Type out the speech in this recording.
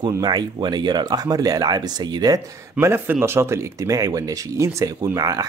معي ونيرة الأحمر لألعاب السيدات. ملف النشاط الاجتماعي والناشئين سيكون مع.